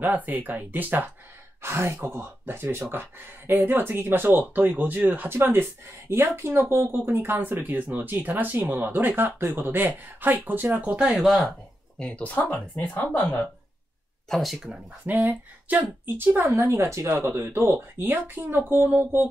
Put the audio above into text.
が正解でした。はい、ここ、大丈夫でしょうか。では次行きましょう。問い58番です。医薬品の広告に関する記述のうち正しいものはどれかということで、はい、こちら答えは、3番ですね。3番が正しくなりますね。じゃあ、1番何が違うかというと、医薬品の効能効